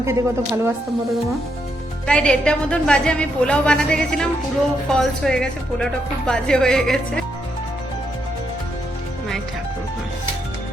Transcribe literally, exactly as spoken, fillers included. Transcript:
খেতে কত ভালোবাসতাম বলো তোমার। প্রায় দেড়টা মতন বাজে, আমি পোলাও বানাতে গেছিলাম, পুরো ফলস হয়ে গেছে, পোলাওটা খুব বাজে হয়ে গেছে। মায়ের ঠাকুর ঘর।